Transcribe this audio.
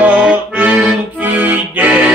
Închide.